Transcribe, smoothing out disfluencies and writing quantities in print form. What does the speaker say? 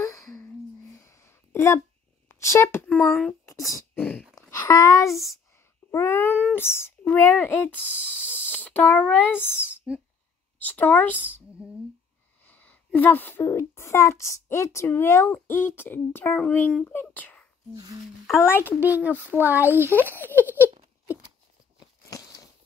The chipmunk has rooms where it stores the food that it will eat during winter. I like being a fly.